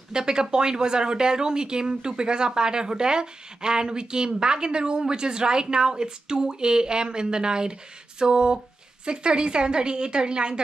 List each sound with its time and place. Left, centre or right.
0.1 s speech: centre